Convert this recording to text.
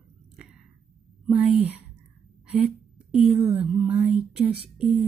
My head ill, my chest ill.